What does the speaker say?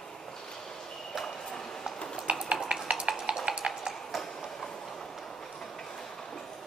(no speech)